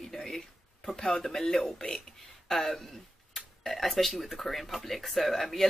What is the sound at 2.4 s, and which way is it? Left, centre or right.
Speech, centre.